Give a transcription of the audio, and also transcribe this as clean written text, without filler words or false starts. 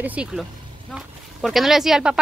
Triciclo. No. ¿Por qué no le decía al papá?